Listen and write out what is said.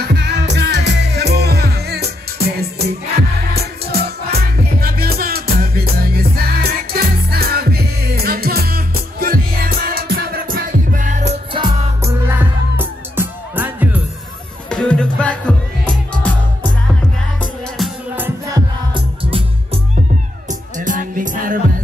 Gas, semua. Tapi apa? Tapi tanya. Apa? Kuliah malam tabrak pagi baru tong pulang. Lanjut. Duduk baku. Tenang di.